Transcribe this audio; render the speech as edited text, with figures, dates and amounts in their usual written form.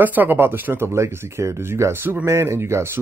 Let's talk about the strength of legacy characters. You got Superman and you got